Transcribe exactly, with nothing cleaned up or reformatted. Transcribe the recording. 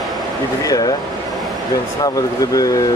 I dwie, więc nawet gdyby.